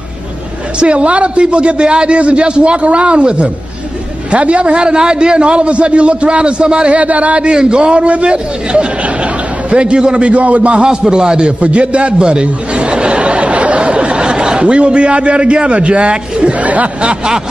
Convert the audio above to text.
See, a lot of people get the ideas and just walk around with them. Have you ever had an idea and all of a sudden you looked around and somebody had that idea and gone with it? Think you're going to be going with my hospital idea. Forget that, buddy. We will be out there together, Jack.